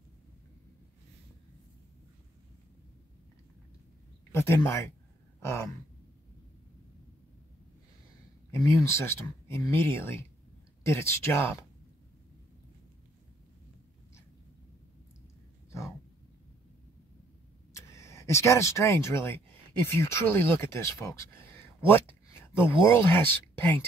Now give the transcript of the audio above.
But then my immune system immediately did its job. So, it's kind of strange, really, if you truly look at this, folks. What the world has painted.